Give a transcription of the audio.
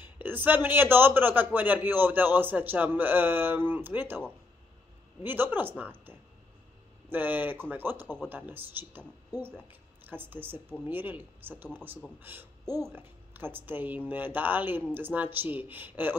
Sve mi nije dobro kakvu energiju ovdje osjećam. Vidite ovo. Vi dobro znate. Kome god ovo danas čitam, uvek kad ste se pomirili sa tom osobom, uvek kad ste im dali, znači,